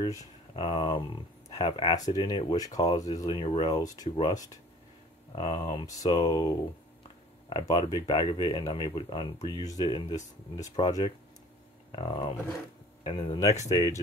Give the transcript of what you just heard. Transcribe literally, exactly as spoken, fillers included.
Um, have acid in it, which causes linear rails to rust. Um, so I bought a big bag of it, and I'm able to um, reuse it in this in this project. Um, and then the next stage.